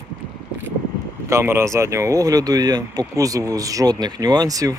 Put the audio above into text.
Камера заднього огляду є, по кузову з жодних нюансів.